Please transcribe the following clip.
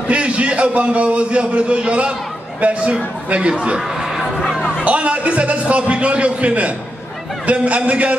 Hê jî ew bangawaziya Birêz Ocalan bersiv negirtiye. Ana dîsa dest xapînokê xwe kirine. Dem em digerin.